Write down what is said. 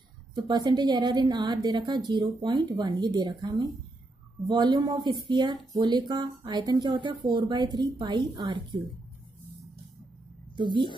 तो percentage error in are they रखा 0.1, ये दे रखा हमें। Volume of sphere, गोले का आयतन क्या होता है 4/3 पाई are cube. तो वी.